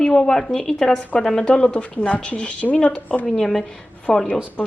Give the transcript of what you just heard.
Ładnie i teraz wkładamy do lodówki na 30 minut, owiniemy folią spożywczą.